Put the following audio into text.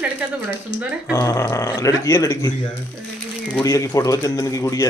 लड़का तो बड़ा सुंदर है। हाँ, लड़की है, लड़की। गुड़िया की फोटो है, चंदन की गुड़िया।